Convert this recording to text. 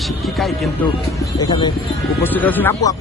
শিক্ষিকাই কিন্তু এখানে উপস্থিত আছেন। আপু, আপনি